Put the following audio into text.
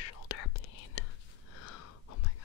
Shoulder pain. Oh my.